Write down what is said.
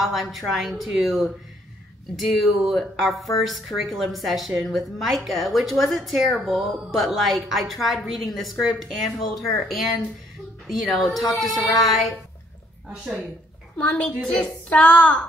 I'm trying to do our first curriculum session with Micah, which wasn't terrible, but like I tried reading the script and hold her and, you know, talk to Sarai. I'll show you. Mommy, just stop.